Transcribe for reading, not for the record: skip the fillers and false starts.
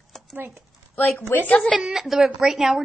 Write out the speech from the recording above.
Like wake up in the right now we're